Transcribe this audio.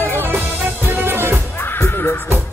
Give me that stuff.